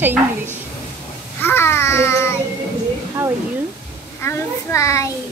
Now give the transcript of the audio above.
English. Hi. How are you? I'm fine.